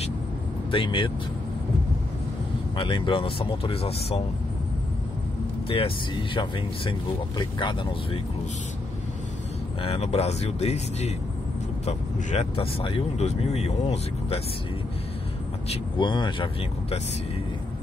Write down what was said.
Tem medo. Mas lembrando, essa motorização TSI já vem sendo aplicada nos veículos no Brasil desde... Puta, o Jetta saiu em 2011 com TSI, a Tiguan já vinha com TSI.